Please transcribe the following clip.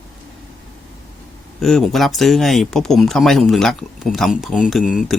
เออผมก็รับซื้อไง เพราะผมทำไมผมถึงรัก ผมทำผมถึง